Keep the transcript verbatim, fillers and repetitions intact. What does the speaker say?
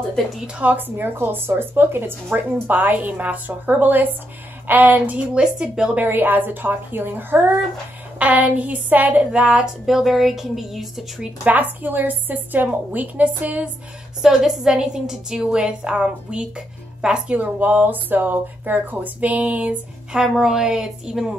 The Detox Miracle Sourcebook, and it's written by a master herbalist, and he listed bilberry as a top healing herb, and he said that bilberry can be used to treat vascular system weaknesses. So this is anything to do with um, weak vascular walls, so varicose veins, hemorrhoids, even